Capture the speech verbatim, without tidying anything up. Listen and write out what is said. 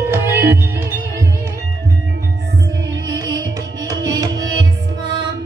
Sisma.